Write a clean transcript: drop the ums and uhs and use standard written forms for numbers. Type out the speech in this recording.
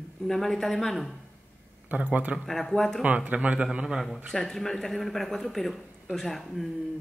Una maleta de mano. Para cuatro. Para cuatro. Bueno, tres maletas de mano para cuatro. O sea, tres maletas de mano para cuatro, pero, o sea,